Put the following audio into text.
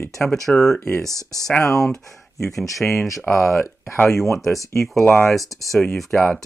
The temperature is sound. You can change how you want this equalized. So you've got